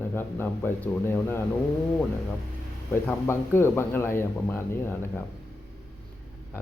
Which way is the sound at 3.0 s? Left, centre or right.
Centre.